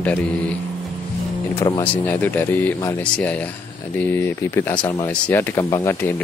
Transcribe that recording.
Dari informasinya itu dari Malaysia ya. Jadi bibit asal Malaysia dikembangkan di